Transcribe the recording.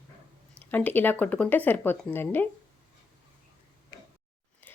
అంటే ఇలా కొట్టుకుంటే సరిపోతుందండి.